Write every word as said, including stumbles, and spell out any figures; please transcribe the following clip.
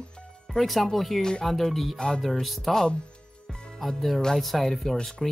For example, here under the others tab at the right side of your screen,